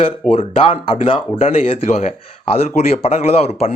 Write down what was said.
ஒரு டான் அப்படின்னா உடனே ஏற்றுக்குவாங்க. அதற்குரிய படங்களை தான் அவர்.